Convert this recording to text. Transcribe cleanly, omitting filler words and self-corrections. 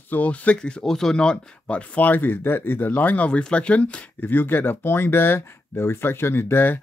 So 6 is also not, but 5 is. That is the line of reflection. If you get a point there, the reflection is there.